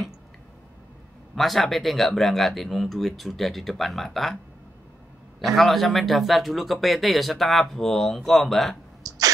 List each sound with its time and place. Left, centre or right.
1.3 s speech: centre
5.4 s speech: centre
9.0 s a sound: right